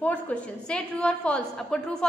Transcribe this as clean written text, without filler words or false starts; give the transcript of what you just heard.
Fourth question, say true or false. आपको true false.